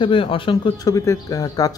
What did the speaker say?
হিসেবে অসংখ্য ছবিতে কাজ।